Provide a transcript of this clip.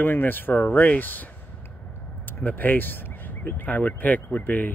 Doing this for a race, the pace I would pick would be